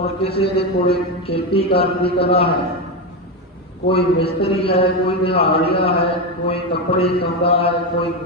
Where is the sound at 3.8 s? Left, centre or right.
Left.